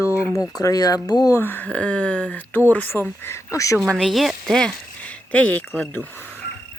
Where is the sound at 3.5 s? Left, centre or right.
Left.